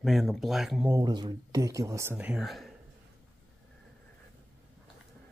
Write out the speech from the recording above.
Man, the black mold is ridiculous in here.